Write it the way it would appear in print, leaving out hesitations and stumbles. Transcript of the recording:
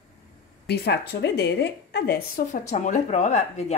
Vi faccio vedere, adesso facciamo la prova, vediamo.